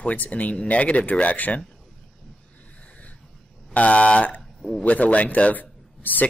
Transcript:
Points in the negative direction with a length of 6.